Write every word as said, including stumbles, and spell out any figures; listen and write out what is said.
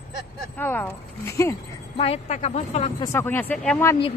Olha lá, ó. O Marreta tá acabando de falar que o pessoal conhece ele. É um amigo.